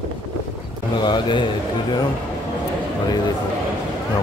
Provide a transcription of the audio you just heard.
हम लोग आ गए एक्वेरियम और ये देखो।